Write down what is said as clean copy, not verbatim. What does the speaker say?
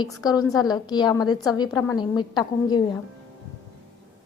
Mix करून झालं की यामध्ये चवीप्रमाणे मीठ टाकून घेऊया.